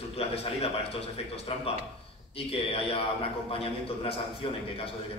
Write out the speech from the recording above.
Estructuras de salida para estos efectos trampa y que haya un acompañamiento de una sanción en que caso de que